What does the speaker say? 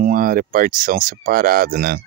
Uma repartição separada, né?